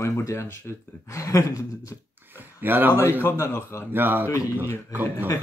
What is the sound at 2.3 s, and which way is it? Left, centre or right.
Speech, right.